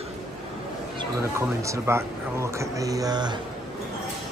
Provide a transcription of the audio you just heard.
So we're going to come into the back, have a look at the.